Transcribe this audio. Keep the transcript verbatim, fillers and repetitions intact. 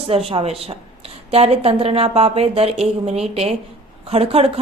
દર્શાવે છે, ત્યારે તંત્રના પાપે દર એક મિનિટે ખડખડ.